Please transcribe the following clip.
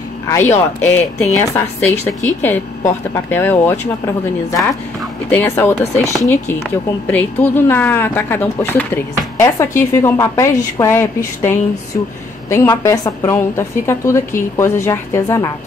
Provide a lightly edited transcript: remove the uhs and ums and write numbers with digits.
Aí, ó, tem essa cesta aqui, que é porta-papel, é ótima pra organizar. E tem essa outra cestinha aqui, que eu comprei tudo na Atacadão Posto 13. Essa aqui ficam papéis de scrap, stencil, tem uma peça pronta, fica tudo aqui, coisas de artesanato.